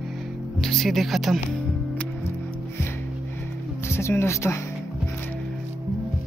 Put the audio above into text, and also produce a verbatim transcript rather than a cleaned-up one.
तो सीधे ख़त्म। तो सच में दोस्तों।